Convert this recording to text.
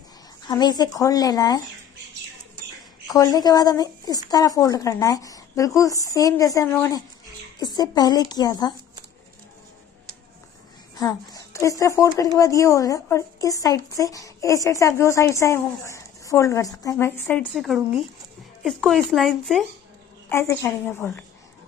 हमें इसे खोल लेना है। खोलने के बाद हमें इस तरह फोल्ड करना है, बिल्कुल सेम जैसे हम लोगों ने इससे पहले किया था। हाँ, तो इस तरह फोल्ड करने के बाद ये हो गया। और इस साइड से आप जो साइड से है वो फोल्ड कर सकते हैं। मैं इस साइड से करूँगी इसको, इस लाइन से ऐसे करेंगे फोल्ड।